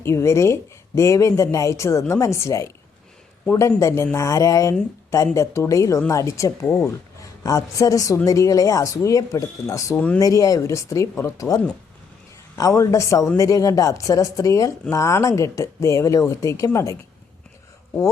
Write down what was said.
ഇവരെ ദേവേന്ദ്രൻ അയച്ചതെന്ന് മനസ്സിലായി. ഉടൻ തന്നെ നാരായണൻ തന്റെ തുടയിലൊന്ന് അടിച്ചപ്പോൾ അപ്സരസുന്ദരികളെ അസൂയപ്പെടുത്തുന്ന സുന്ദരിയായ ഒരു സ്ത്രീ പുറത്തു വന്നു. അവളുടെ സൗന്ദര്യം കണ്ട അപ്സര സ്ത്രീകൾ നാണം കെട്ട് ദേവലോകത്തേക്ക് മടങ്ങി.